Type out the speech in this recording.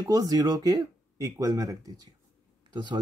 को 0 के इक्वल में रख दीजिए। तो।